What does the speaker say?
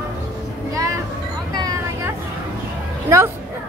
Yeah, okay, I guess. No.